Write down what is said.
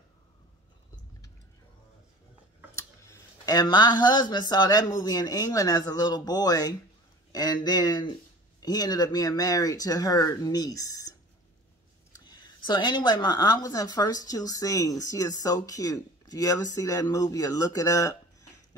And my husband saw that movie in England as a little boy, and then he ended up being married to her niece. So anyway, my aunt was in first two scenes. She is so cute. If you ever see that movie, or look it up.